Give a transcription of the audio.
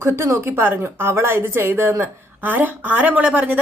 മുഖത്ത് നോക്കി പറഞ്ഞു, അവളാ ഇത് ചെയ്തതെന്ന്. ആരാ മോളെ പറഞ്ഞത്?